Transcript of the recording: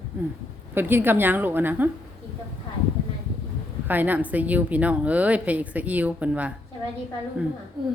เพิ่นกินกับหยังลูกอะนะฮะ กินกับไข่ขนาดนี้ ไข่น้ำซีอิ๊วพี่น้องเอ้ยพระเอกซีอิ๊วเพิ่นว่า สวัสดีป้าลุงค่ะ